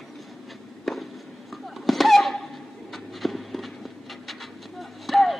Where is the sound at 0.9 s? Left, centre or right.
Centre.